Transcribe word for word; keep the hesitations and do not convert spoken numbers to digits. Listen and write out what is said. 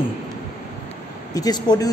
It is produced.